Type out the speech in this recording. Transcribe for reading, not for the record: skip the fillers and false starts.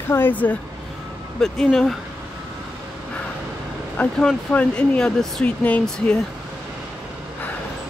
Kaiser, but you know, I can't find any other street names here.